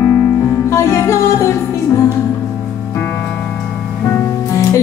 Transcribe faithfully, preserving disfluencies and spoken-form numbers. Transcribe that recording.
Ha llegado el final. El